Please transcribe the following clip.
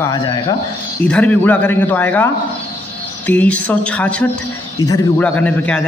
आ जाएगा। इधर भी गुणा करेंगे तो आएगा 2366, इधर भी गुणा करने पे क्या आ जाएगा?